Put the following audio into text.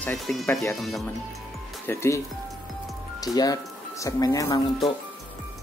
ThinkPad ya teman-teman. Jadi dia segmennya memang untuk